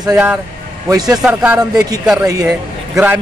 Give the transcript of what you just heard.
हजार, वैसे सरकार अनदेखी कर रही है। ग्रामीण।